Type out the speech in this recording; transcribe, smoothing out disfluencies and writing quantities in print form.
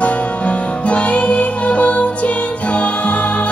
为何梦见他？